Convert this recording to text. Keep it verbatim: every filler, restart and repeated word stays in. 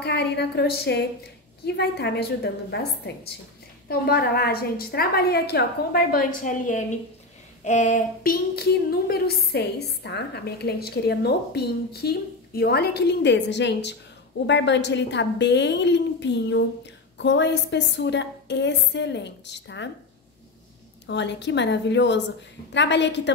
Karina Crochê, que vai tá me ajudando bastante. Então, bora lá, gente. Trabalhei aqui, ó, com barbante L M, é, pink número seis, tá? A minha cliente queria no pink. E olha que lindeza, gente. O barbante, ele tá bem limpinho, com a espessura excelente, tá? Olha que maravilhoso. Trabalhei aqui também.